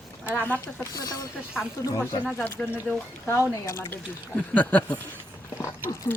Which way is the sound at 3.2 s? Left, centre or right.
Left.